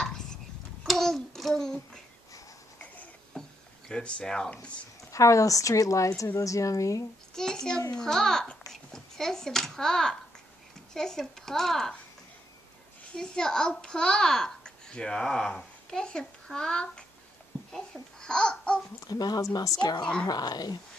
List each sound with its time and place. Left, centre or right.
0.0 s tick-tock: centre
0.8 s child singing: centre
3.3 s a sound: centre
3.9 s speech: centre
5.1 s speech: left
7.3 s a child's voice: centre
13.1 s a child's voice: centre
18.9 s speech: left
19.8 s speech: left
20.2 s speech: left